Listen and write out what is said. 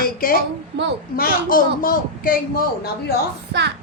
ကိတ် မုတ် မအုံမုတ်ကိတ်မုတ်နောက်ပြီးတော့ စ။